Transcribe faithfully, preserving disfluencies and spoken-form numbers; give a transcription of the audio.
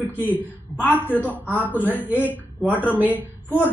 की बात करें तो आपको जो है एक क्वार्टर में फोर।